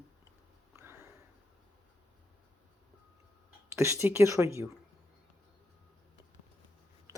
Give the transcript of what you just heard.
Ти ж тільки що їв.